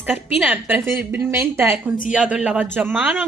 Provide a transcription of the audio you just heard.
Scarpine preferibilmente è consigliato il lavaggio a mano.